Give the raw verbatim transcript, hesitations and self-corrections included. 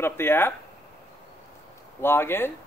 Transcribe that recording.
Open up the app, log in.